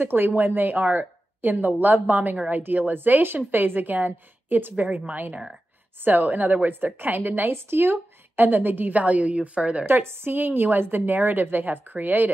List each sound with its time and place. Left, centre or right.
0.0 s a woman's voice: right
4.8 s a woman's voice: right
9.8 s a woman's voice: right